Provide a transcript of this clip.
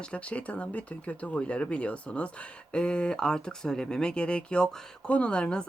Şeytanın bütün kötü huyları biliyorsunuz. Artık söylememe gerek yok. Konularınız